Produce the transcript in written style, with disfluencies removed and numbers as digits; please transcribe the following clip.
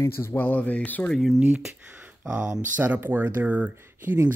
As well of a sort of unique setup where their heating.